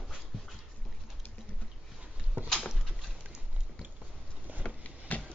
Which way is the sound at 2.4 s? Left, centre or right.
Centre.